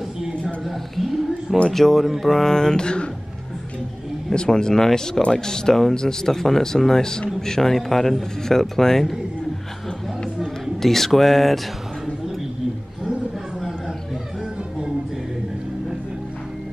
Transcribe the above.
More Jordan Brand. This one's nice, it's got like stones and stuff on it, some nice shiny pattern for Philipp Plein. D squared.